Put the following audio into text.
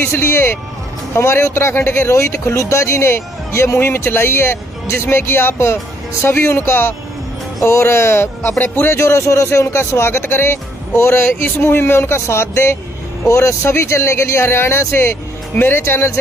इसलिए हमारे उत्तराखंड के रोहित खलूदा जी ने ये मुहिम चलाई है, जिसमें कि आप सभी उनका और अपने पूरे जोरों शोरों से उनका स्वागत करें और इस मुहिम में उनका साथ दें। और सभी चलने के लिए हरियाणा से मेरे चैनल से।